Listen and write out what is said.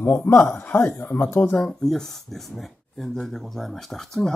も、まあ、はい。まあ当然、イエスですね。冤罪でございました。普通に。